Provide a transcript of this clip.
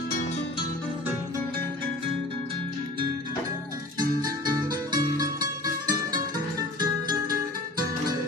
(no speech)